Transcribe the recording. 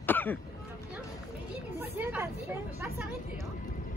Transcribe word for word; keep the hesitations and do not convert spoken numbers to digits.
Mais une fois que c'est parti, on peut pas s'arrêter, hein.